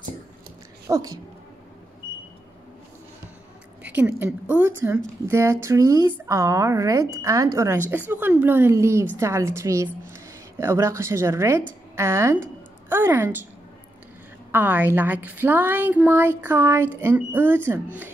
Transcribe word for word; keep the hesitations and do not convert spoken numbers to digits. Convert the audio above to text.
Okay، بحكي in autumn the trees are red and orange. إيش بيكون بلون ال leaves تاع ال trees، أوراق الشجر؟ Red and orange. I like flying my kite in autumn.